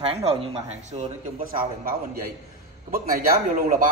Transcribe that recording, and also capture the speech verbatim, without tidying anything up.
Tháng thôi, nhưng mà hàng xưa nói chung có sao thì em báo anh chị. Cái bức này giá giao lưu là ba.